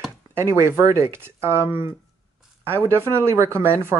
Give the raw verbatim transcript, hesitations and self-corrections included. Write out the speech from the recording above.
Anyway, verdict. Um, I would definitely recommend for